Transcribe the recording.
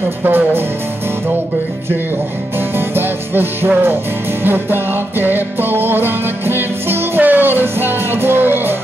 Board, no big deal, that's for sure. You don't get bored on a cancer ward, it's hard work.